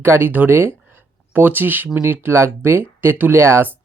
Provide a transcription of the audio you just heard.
গাড়ি ধরে 25 মিনিট লাগবে তেঁতুলিয়া আসতে।